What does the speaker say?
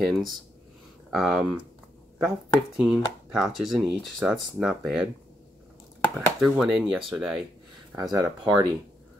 Tins. About 15 pouches in each, so that's not bad. But I threw one in yesterday. I was at a party.